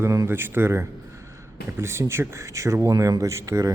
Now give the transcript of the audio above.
МД4 апельсинчик, червоний МД4.